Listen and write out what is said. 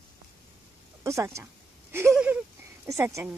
うさちゃん。うさちゃんに。